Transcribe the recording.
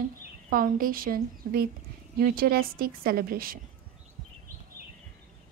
Foundation with Eucharistic celebration.